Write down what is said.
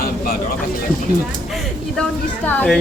ಇದೊಂದು ಇಷ್ಟ.